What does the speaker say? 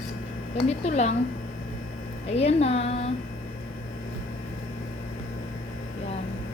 Ganito lang. Ayan na. Yan.